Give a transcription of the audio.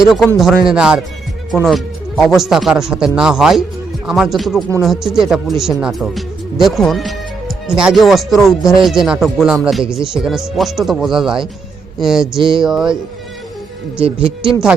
এরকম ধরনের আর কোনো অবস্থা কারোর সাথে না হয়। আমার যতটুকু মনে হচ্ছে যে এটা পুলিশের নাটক। দেখুন, এর আগে অস্ত্র উদ্ধারের যে নাটকগুলো আমরা দেখেছি সেখানে স্পষ্টত বোঝা যায় যে যে ভিকটিম থাকে।